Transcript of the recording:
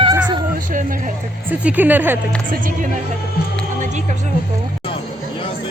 Це всього лише енергетик. Це тільки енергетик. Це тільки енергетик. А Надійка вже готова.